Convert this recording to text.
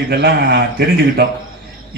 இதெல்லாம் தெரிஞ்சுக்கிட்டோம்.